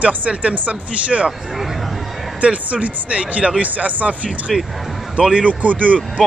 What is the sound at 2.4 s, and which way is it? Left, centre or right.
Speech, right.